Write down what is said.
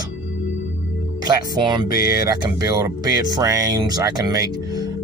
Platform bed. I can build bed frames. I can make